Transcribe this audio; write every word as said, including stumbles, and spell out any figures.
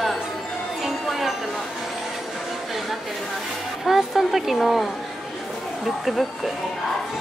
先行予約のキットになっております。ファーストの時のルックブック。